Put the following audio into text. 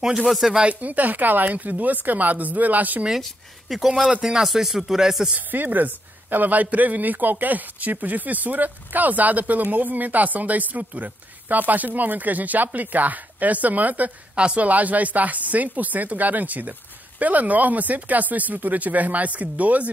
Onde você vai intercalar entre duas camadas do Elastiment e como ela tem na sua estrutura essas fibras, ela vai prevenir qualquer tipo de fissura causada pela movimentação da estrutura. Então, a partir do momento que a gente aplicar essa manta, a sua laje vai estar 100% garantida. Pela norma, sempre que a sua estrutura tiver mais que 12